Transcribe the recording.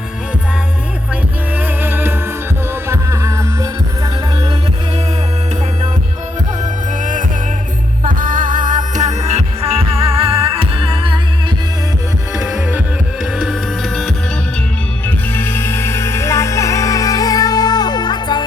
ให้ใจคอยเพ โตบาปเป็นจังใด แต่น้องโอเค บาปกาย และแล้วหัวใจ